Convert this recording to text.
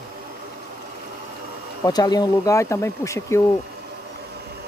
Bote a linha no lugar e também puxa aqui o...